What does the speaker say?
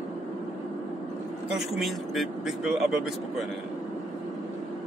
Trošku míň bych byl a byl bych spokojený.